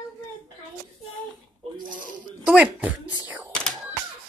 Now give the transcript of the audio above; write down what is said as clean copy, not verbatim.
Thwip.